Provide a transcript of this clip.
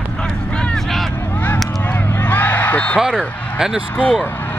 The cutter and the score.